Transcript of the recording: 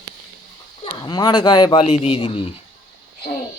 আমার গায়ে বালি দিয়ে দিলি। হ্যাঁ।